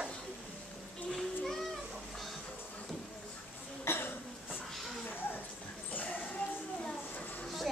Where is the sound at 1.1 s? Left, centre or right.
Centre.